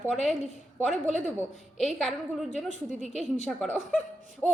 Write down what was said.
পরে বলে দেবো এই কারণগুলোর জন্য সুদিদিকে হিংসা করো। ও।